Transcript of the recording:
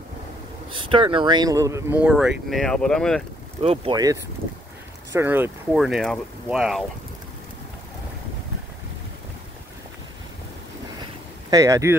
It's starting to rain a little bit more right now, but I'm gonna, oh boy, it's starting to really pour now, but wow. Hey, I do